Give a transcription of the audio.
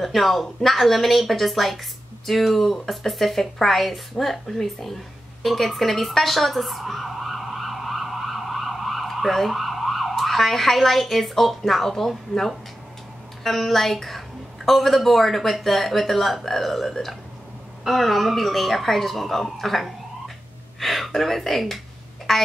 No, not eliminate, but just like do a specific price. What am I saying? I think it's gonna be special. It's a, really? My highlight is, oh, not opal. Nope. I'm like over the board with the love. I don't know, I'm gonna be late. I probably just won't go. Okay. What am I saying?